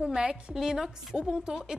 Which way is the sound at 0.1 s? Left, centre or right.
Centre.